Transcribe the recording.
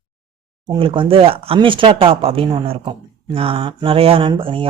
உங்களுக்கு வந்து அமிஸ்ட்ரா டாப் அப்படின்னு ஒன்று இருக்கும். நிறையா நீங்கள்.